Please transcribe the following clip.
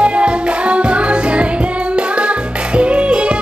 我慢をしないでもいい。